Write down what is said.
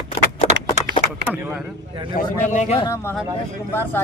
ಮೂರನೇ ಬಹುಮಾನ ಮಹಾಂತೇಶ್ ಕುಂಬಾರ್.